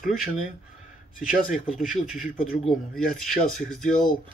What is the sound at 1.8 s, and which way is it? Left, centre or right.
Speech, centre.